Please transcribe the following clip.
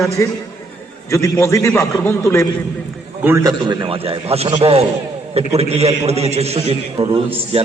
আছে, যদি পজিটিভ আক্রমণ তুলে গোলটা তুলে নেওয়া যায়। ভাসানো বল হেড করে ক্লিয়ার করে দিয়েছে সুজিত। রুলস।